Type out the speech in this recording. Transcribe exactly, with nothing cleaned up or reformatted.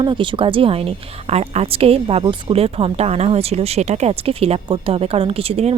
কোনো কিছু কাজই হয়নি। আর আজকেই বাবুর স্কুলের ফর্মটা আনা হয়েছিল, সেটাকে আজকে ফিল আপ করতে হবে, কারণ কিছুদিনের।